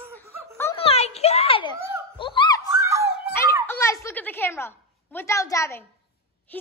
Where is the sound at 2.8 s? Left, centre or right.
Centre.